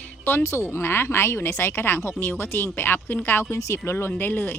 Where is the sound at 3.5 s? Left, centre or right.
Left.